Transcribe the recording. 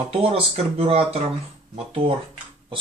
Мотора с карбюратором. Мотор.